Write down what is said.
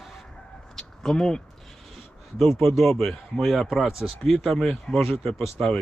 Кому до вподоби моя праця з квітами, можете поставити.